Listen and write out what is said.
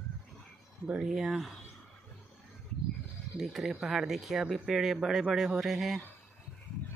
बढ़िया दिख रहे पहाड़। देखिए अभी पेड़ बड़े बड़े हो रहे हैं।